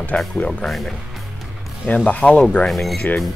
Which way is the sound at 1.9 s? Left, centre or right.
Left.